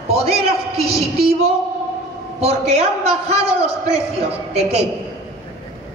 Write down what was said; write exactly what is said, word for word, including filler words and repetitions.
Poder adquisitivo porque han bajado los precios. ¿De qué?